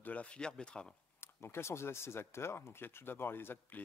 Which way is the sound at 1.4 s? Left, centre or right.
Left.